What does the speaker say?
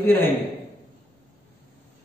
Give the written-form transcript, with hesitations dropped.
रहेंगे।